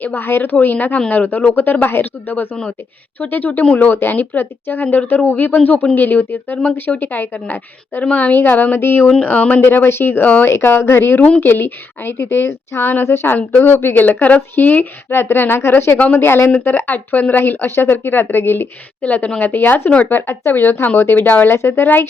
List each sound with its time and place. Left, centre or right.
0.0 s speech: left
9.2 s speech: left
9.6 s speech: left
10.4 s speech: left
16.0 s speech: left
16.2 s speech: left
19.0 s speech: left